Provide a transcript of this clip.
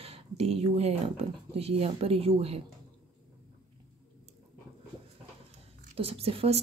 Du है यहाँ पर, तो ये यहाँ पर u है। तो सबसे फर्स्ट।